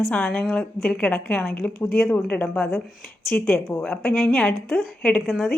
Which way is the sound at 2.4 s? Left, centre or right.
Left.